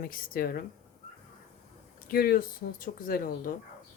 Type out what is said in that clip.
İstiyorum. Görüyorsunuz, çok güzel oldu.